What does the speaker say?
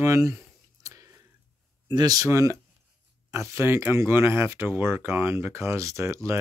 This one I think I'm going to have to work on because the